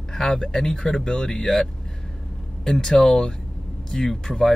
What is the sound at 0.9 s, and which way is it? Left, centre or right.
Speech, left.